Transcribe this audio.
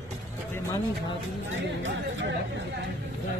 ماني کاڌي. ڊاڪٽر کي پاڻ کي ٻڌايو.